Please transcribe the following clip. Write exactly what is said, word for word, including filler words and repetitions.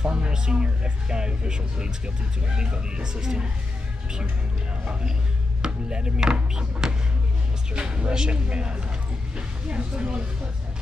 Former senior F B I official pleads guilty to illegally assisting Putin ally. Vladimir Putin, Mister Russian Man.